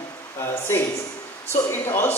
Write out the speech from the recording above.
sales. So it also